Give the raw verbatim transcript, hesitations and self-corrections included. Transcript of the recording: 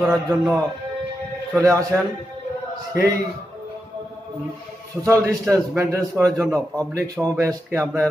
করার জন্য চলে আসেন। সেই social distance maintenance করার জন্য পাবলিক সমাবেশকে আমরা।